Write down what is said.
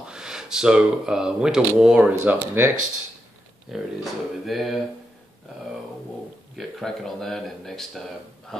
So Winter War is up next. There it is over there. We'll get cracking on that in the next half.